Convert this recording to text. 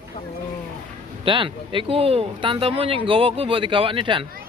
Dan, iku tantemu nggawa ku mbok digawakne, Dan.